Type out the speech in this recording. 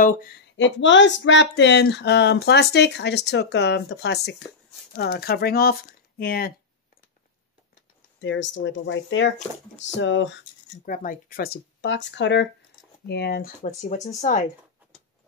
It was wrapped in plastic. I just took the plastic covering off, and there's the label right there. So I'll grab my trusty box cutter and let's see what's inside.